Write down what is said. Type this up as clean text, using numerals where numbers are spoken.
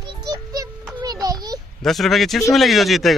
10 रुपए की चिप्स मिलेगी जो जीतेगा।